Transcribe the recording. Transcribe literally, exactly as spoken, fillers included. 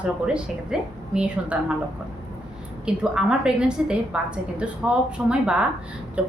করে, সেক্ষেত্রে মেয়ে সন্তান হওয়ার লক্ষণ। কিন্তু আমার প্রেগনেন্সিতে বাচ্চা কিন্তু সব সময় বা যখন।